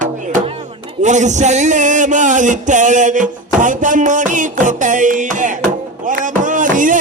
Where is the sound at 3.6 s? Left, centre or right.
Right.